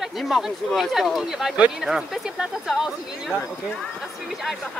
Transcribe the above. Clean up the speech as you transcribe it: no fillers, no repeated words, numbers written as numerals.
Nimm machen Sie Hinter die Linie weitergehen, das ist ein bisschen Platz zur Außenlinie. Ja, okay. Das ist für mich einfacher.